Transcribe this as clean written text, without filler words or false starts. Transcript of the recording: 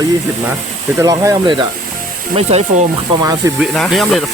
120 นะ เดี๋ยวจะลองให้ออมเล็ตอ่ะ ไม่ใช้โฟมประมาณ 10 วินะ นี่ออมเล็ต